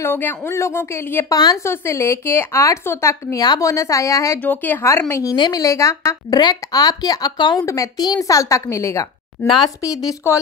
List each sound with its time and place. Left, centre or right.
0.0 s a woman's voice: left
1.3 s a woman's voice: left
1.6 s a woman's voice: left
3.3 s a woman's voice: left
3.7 s a woman's voice: left
4.4 s speech: left
4.8 s a woman's voice: left
5.3 s speech: left
5.6 s a woman's voice: left
6.3 s speech: left
7.5 s a woman's voice: left